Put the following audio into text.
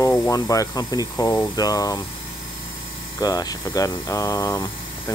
One by a company called, gosh, I forgot. I think.